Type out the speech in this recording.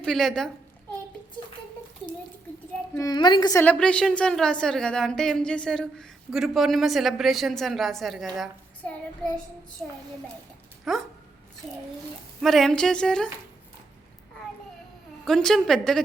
లేదా? మరి ఇంకా సెలబ్రేషన్స్ అని రాశారు కదా, అంటే ఏం చేశారు? గురు పౌర్ణిమ సెలబ్రేషన్స్ అని రాశారు కదా. సెలబ్రేషన్ చేయలే బయట. ఆ? చేయలే. మరి ఏం చేశారు? కొంచెం పెద్దగా.